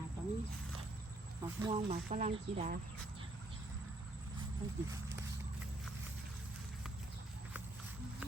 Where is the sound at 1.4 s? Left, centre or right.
Centre.